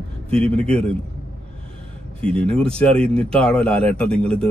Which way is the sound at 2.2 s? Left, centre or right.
Centre.